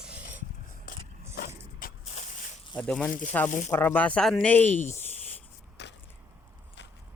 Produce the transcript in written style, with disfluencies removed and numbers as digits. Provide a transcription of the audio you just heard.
Adu man ti sabong karabasan, ney.